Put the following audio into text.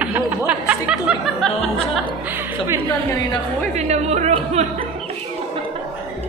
Mo, stick to it. No, sa sabunan kanina ko eh. Pinamuro.